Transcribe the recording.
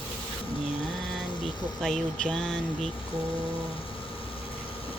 Yan, biko kayo dyan, biko.